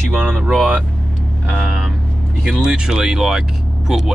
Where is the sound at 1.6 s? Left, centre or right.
Centre.